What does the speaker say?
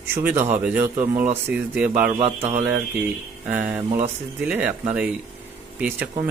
সুবিধা হবে, যেহেতু মোলাসিস দিয়ে বারবার, তাহলে আর কি মোলাসিস দিলে আপনার এই পিএইচটা কমে।